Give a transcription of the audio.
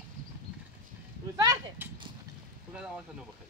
برده. بگه آقا نو بخری.